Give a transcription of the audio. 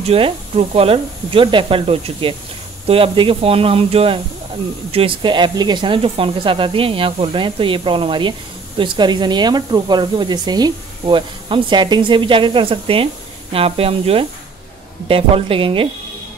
जो है true collar जो डिफ़ॉल्ट हो चुकी है। तो अब देखिए फ़ोन हम जो है जो इसका एप्लीकेशन है जो फ़ोन के साथ आती है यहाँ खोल रहे हैं तो ये प्रॉब्लम आ रही है। तो इसका रीज़न ये है हमें ट्रू कॉलर की वजह से ही वो है। हम सेटिंग से भी जाके कर सकते हैं। यहाँ पे हम जो है डिफ़ॉल्ट लिखेंगे।